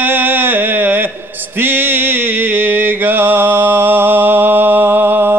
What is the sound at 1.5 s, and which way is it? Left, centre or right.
Mantra, right.